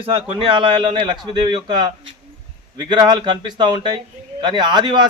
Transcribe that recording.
కొన్ని ఆలయాల్లోనే లక్ష్మీదేవి యొక్క విగ్రహాలు కనిపిస్తూ ఉంటాయి. కానీ ఆదివాసీ.